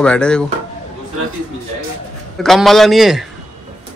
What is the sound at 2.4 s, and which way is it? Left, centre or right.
Speech, centre.